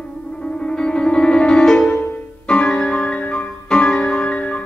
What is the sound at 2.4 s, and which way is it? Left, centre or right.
Music, centre.